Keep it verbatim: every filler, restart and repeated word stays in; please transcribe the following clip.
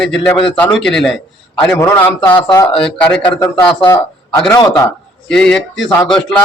जिल्ह्यामध्ये चालू केलेलं आहे आणि म्हणून आमचा असा अ, कार्यकर्त्यांचा असा आग्रह होता की एकतीस ऑगस्टला.